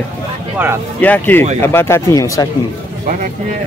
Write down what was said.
Barato. E aqui, a batatinha, o saquinho? Batatinha.